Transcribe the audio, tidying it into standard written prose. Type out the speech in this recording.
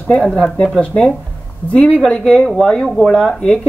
ಅಂದ್ರೆ 10ನೇ ಪ್ರಶ್ನೆ, ಜೀವಿಗಳಿಗೆ ವಾಯುಗೋಳ ಏಕೆ?